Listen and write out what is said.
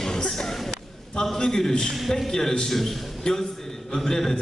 Tatlı gülüş pek yaraşır, gözleri ömre bedel.